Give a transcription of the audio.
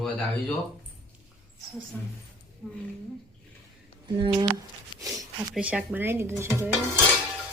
આવી જો. અને આપણે શાક બનાવી દીધું છે તો.